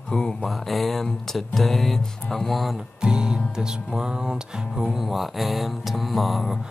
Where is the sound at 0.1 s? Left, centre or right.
Centre.